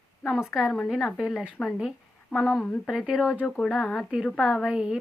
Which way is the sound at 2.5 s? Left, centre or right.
Centre.